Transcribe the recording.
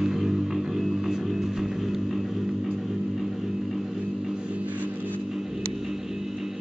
(no speech)